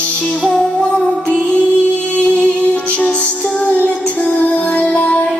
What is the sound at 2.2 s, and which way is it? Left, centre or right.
Music, left.